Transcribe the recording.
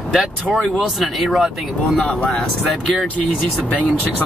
That Torrie Wilson and A-Rod thing will not last, because I guarantee he's used to banging chicks.